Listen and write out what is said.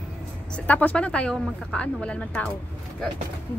Tapos, paano tayo magkakaano? Wala naman tao.